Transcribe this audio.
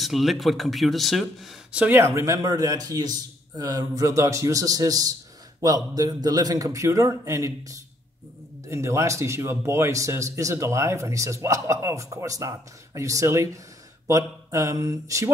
Liquid computer suit. So yeah, remember that he is, Vrilldogs uses his, well, the living computer, and it, in the last issue, a boy says, "Is it alive?" And he says, "Well, of course not. Are you silly?" But she